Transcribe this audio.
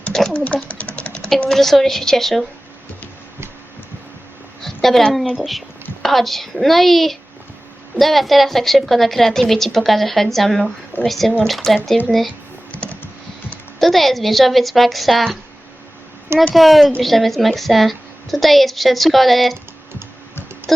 Dobra. Jakby dosłownie się cieszył. Dobra, No nie da się. Chodź. No i dobra, teraz tak szybko na kreatywie ci pokażę, chodź za mną. Weź sobie włącz kreatywny. Tutaj jest wieżowiec Maxa. No to Wieżowiec Maxa. Tutaj jest przedszkole.